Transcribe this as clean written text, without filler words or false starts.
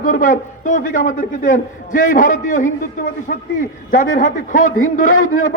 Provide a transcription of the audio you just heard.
করবার তৌফিক আমাদেরকে দেন। যেই ভারতীয় হিন্দুত্ববাদী শক্তি যাদের হাতে খোদ হিন্দুরাও।